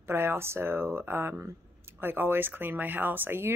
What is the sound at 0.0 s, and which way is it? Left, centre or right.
Speech, right.